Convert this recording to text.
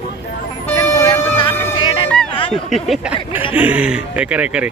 ఎక్కరెక్కరి.